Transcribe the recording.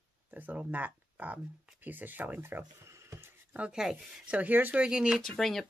Those little matte pieces showing through. Okay, so here's where you need to bring your